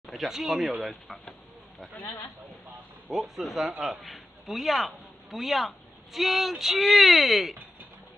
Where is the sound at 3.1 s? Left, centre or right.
Centre.